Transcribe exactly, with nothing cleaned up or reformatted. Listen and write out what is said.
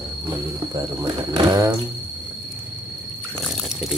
Menu baru menanam. Nah, jadi.